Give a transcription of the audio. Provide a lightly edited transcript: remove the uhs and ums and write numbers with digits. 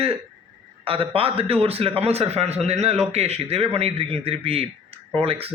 அதை பார்த்துட்டு ஒரு சில கமல் சார் ஃபேன்ஸ் வந்து என்ன லோகேஷ் இதுவே பண்ணிகிட்டு இருக்கீங்க திருப்பி ரோலெக்ஸ்.